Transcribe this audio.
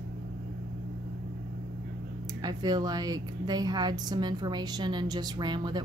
I feel like they had some information and just ran with it.